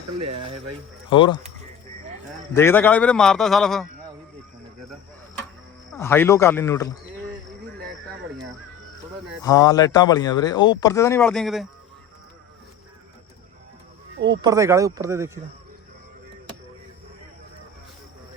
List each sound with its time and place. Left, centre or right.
0.2 s speech: centre
1.1 s speech: centre
2.6 s a man's voice: centre
5.9 s speech: centre
9.4 s speech: centre
14.3 s speech: centre